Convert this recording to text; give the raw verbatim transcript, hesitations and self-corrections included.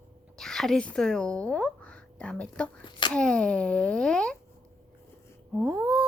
잘했어요. 그 다음에 또 셋. 오.